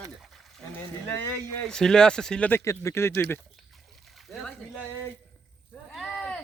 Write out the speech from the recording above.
সিলে আছে, সিলে দেখে দেখে দিতে হইবে।